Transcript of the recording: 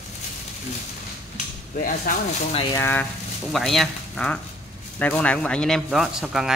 VA6 này con này cũng vậy nha. Đó. Đây con này cũng vậy nha anh em. Đó, sao cần.